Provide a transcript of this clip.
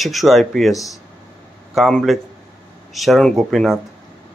Shikshu IPS Kamble Sharan Gopinath.